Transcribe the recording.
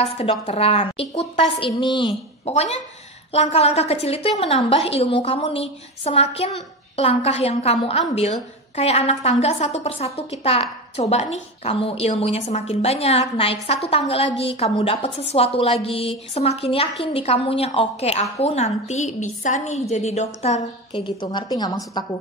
Tes kedokteran, ikut tes ini. Pokoknya langkah-langkah kecil itu yang menambah ilmu kamu nih. Semakin langkah yang kamu ambil, kayak anak tangga satu persatu kita coba nih, kamu ilmunya semakin banyak, naik satu tangga lagi, kamu dapat sesuatu lagi, semakin yakin di kamunya, oke, aku nanti bisa nih jadi dokter, kayak gitu. Ngerti nggak maksud aku?